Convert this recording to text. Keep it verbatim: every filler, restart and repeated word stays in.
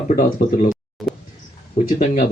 Corporate ఆసుపత్రిలో ఉచితంగా.